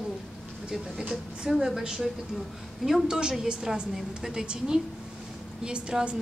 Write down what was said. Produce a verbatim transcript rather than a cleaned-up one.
Где-то. Это целое большое пятно. В нем тоже есть разные, вот в этой тени есть разные.